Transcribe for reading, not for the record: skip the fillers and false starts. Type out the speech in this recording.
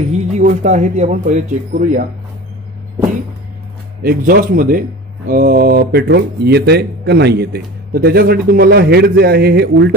ही जी गोष्ट आहे ती आपण पहिले चेक करूया की एक्झॉस्टमध्ये पेट्रोल येते का नाही येते. तर त्याच्यासाठी तुम्हाला हेड जे आहे हे उलट.